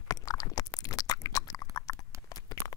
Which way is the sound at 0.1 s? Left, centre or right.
Left.